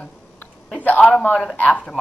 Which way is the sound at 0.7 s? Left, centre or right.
Centre.